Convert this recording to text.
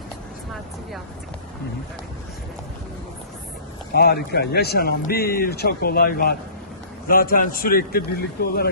Bir tatil yaptık. Öyle işte. İyiyiz. Harika. Yaşanan birçok olay var. Zaten sürekli birlikte olarak.